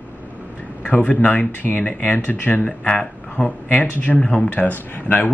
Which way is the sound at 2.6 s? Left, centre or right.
Left.